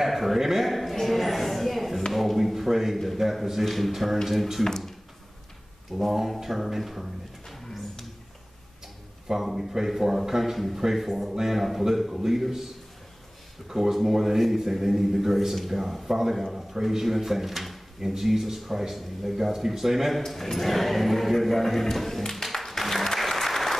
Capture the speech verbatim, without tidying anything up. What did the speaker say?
Prayer. Amen? Yes. And Lord, we pray that that position turns into long-term and permanent. Father, we pray for our country. We pray for our land, our political leaders. Because more than anything, they need the grace of God. Father God, I praise you and thank you in Jesus Christ's name. Let God's people say amen. Amen. Amen. Give God a hand. Amen.